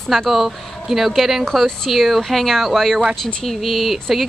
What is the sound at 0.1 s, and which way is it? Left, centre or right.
Speech, centre.